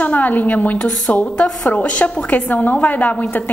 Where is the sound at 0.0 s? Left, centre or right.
Left.